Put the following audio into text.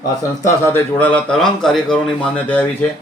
આ સંસ્થા સાથે જોડાયેલા તમામ કાર્યકરોની માન્યતા આવી છે.